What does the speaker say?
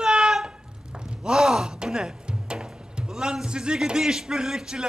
Ah, bu ne? Ulan sizi gidi işbirlikçiler.